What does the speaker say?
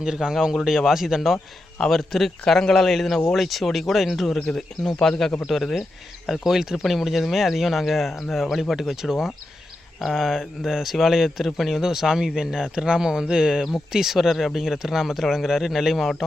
செஞ்சுருக்காங்க. அவங்களுடைய வாசி தண்டம் அவர் திருக்கரங்களால் எழுதின ஓலைச்சுவடி கூட இன்றும் இருக்குது, இன்னும் பாதுகாக்கப்பட்டு வருது. அது கோயில் திருப்பணி முடிஞ்சதுமே அதையும் நாங்கள் அந்த வழிபாட்டுக்கு வச்சுடுவோம். இந்த சிவாலய திருப்பணி வந்து சாமி திருநாமம் வந்து முக்தீஸ்வரர் அப்படிங்கிற திருநாமத்தில் வழங்குறாரு. நெல்லை மாவட்டம்.